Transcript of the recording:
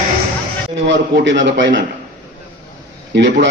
వారు 1.5 కోటి పైన అంట. ఇది ఎప్పుడు?